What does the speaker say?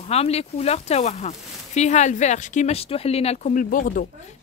هام les couleurs تاعها، فيها ال vert كيما شفتوا حلينا لكم البوردو.